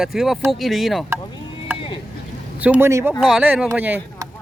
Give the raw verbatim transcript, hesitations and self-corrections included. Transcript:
ก็ถือว่าฟุกอีหลีเนาะ บ่มี ซุมื้อนี้บ่พอเลยว่าพ่อใหญ่